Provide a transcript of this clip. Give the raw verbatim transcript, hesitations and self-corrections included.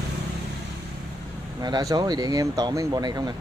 Mà đa số thì điện em toàn mấy con bò này không nè.